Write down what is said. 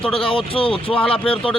కావచ్చు, ఉత్సవాల పేరుతో.